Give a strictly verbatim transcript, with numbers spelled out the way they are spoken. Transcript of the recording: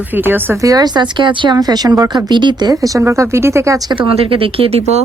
Video. So viewers, আজকে আছি আমি ফ্যাশন বোরখা বিডিতে। ফ্যাশন বোরখা বিডি থেকে আজকে তোমাদেরকে দেখিয়ে দিব।